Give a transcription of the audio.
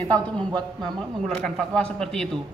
Untuk mengeluarkan fatwa seperti itu.